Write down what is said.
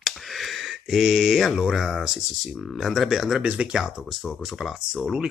E allora sì, andrebbe svecchiato questo palazzo. L'unico